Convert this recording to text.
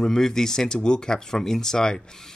Remove these center wheel caps from inside.